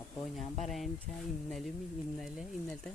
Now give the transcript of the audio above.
അപ്പോൾ ഞാൻ പറയാന്ന് വെച്ചാൽ ഇന്നലത്തെ.